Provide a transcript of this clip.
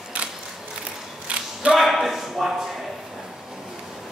Strike this white head.